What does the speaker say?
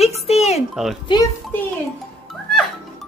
16, 15.